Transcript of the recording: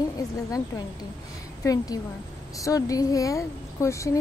Is less than 20, 21. So here question.